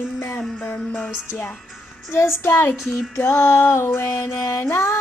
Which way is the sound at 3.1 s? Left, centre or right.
Left.